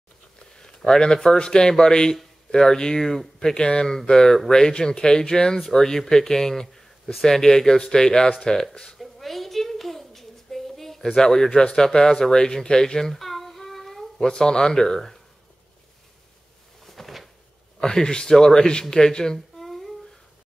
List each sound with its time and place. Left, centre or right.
0.6 s speech: centre
8.9 s a sound: centre
11.1 s speech: centre
14.2 s speech: centre
16.8 s a sound: centre
17.7 s speech: centre
19.3 s humming: centre